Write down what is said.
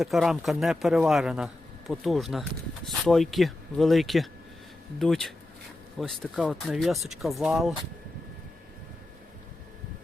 Така рамка не переварена, потужна. Стойки великі йдуть. Ось така от навісочка, вал.